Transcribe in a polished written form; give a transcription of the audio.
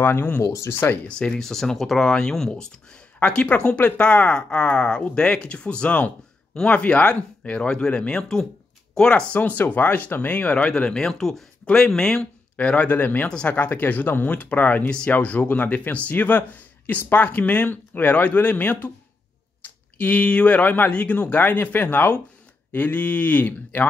Nenhum monstro. Isso aí, se você não controlar nenhum monstro. Aqui para completar o deck de fusão, um Aviário, herói do elemento, Coração Selvagem também, o herói do elemento, Clayman, herói do elemento, essa carta aqui ajuda muito para iniciar o jogo na defensiva, Sparkman, o herói do elemento, e o herói maligno Gaia Infernal, ele é uma